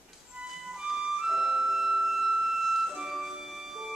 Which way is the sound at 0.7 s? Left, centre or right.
Centre.